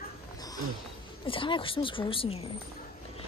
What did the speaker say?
It's kind of like smells gross in here.